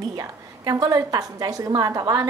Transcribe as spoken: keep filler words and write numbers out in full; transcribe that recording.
ดีอะแกมก็เลยตัดสินใจซื้อมาแต่ว่า